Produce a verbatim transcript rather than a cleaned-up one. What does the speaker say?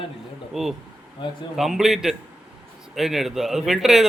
ഓ, complete അതിനെടുത്ത അത് filter ചെയ്ത്.